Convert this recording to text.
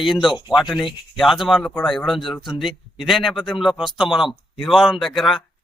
అయ్యిందో వాటిని యాజమానులు కూడా ఇవ్వడం జరుగుతుంది. ఇదే నేపథ్యంలో ప్రస్తుతం మనం ఇరువారం దగ్గర